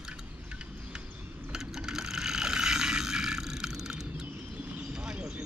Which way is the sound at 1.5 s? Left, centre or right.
Centre.